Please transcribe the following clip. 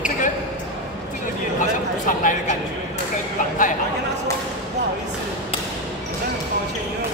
这个脸好像不常来的感觉，不能绑太好。我跟他说不好意思，我真的很抱歉，因为。